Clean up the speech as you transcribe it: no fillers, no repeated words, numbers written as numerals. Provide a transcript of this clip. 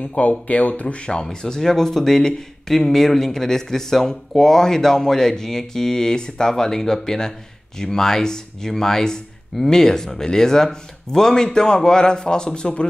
Em qualquer outro Xiaomi. Se você já gostou dele, primeiro link na descrição, corre, dá uma olhadinha que esse tá valendo a pena demais, demais mesmo, beleza? Vamos então agora falar sobre o seu